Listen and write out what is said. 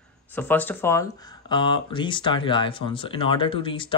So first of all, restart your iPhone. So in order to restart